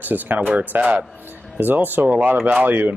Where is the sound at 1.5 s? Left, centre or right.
Right.